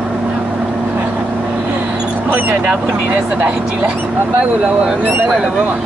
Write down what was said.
မို့ကြဒါဘူးနေတဲ့စတိုင်ကြည့်လိုက် ပိုက်ကိုလာဝဲပိုက်ကလာဝဲမှာ။